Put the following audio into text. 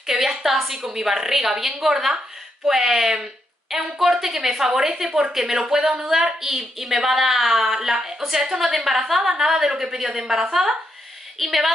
Que voy a estar así con mi barriga bien gorda, pues es un corte que me favorece porque me lo puedo anudar y me va a dar... O sea, esto no es de embarazada, nada de lo que he pedido es de embarazada, y me va a